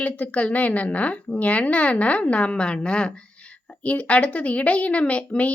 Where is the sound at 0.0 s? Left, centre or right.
Left.